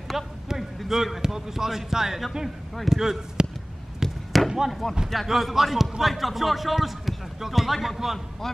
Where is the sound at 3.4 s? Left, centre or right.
Right.